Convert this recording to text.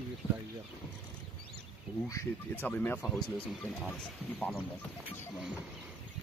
Oh shit, jetzt habe ich Mehrfachauslösung drin, alles. Die ballern das. Das Schwein.